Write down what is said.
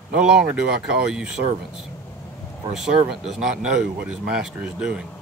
No longer do I call you servants, for a servant does not know what his master is doing.